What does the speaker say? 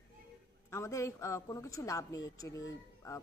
আমাদের এই কোনো কিছু লাভ নেই অ্যাকচুয়ালি এই।